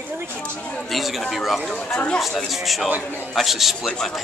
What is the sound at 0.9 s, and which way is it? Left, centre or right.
Speech, centre.